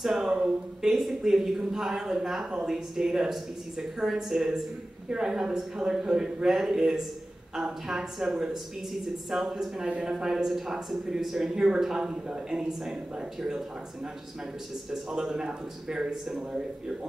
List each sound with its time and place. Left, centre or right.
0.0 s a sound: centre
0.3 s a woman's voice: centre
11.4 s a woman's voice: centre
14.9 s a woman's voice: centre